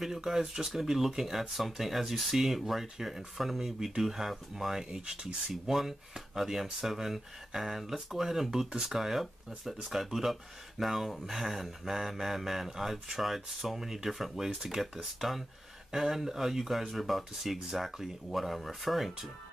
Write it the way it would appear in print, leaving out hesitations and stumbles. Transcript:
Video, guys, just going to be looking at something. As you see right here in front of me, we do have my HTC One, the M7, and let's go ahead and boot this guy up. Let's let this guy boot up. Now, man, I've tried so many different ways to get this done, and you guys are about to see exactly what I'm referring to.